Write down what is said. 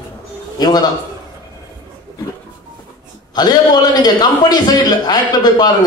இவங்க தான். அதே போல நீங்க கம்பெனி சைடுல ஆக்ட்ல போய் பாருங்க.